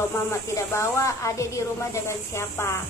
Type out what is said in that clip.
Mama tidak bawa, adik di rumah dengan siapa?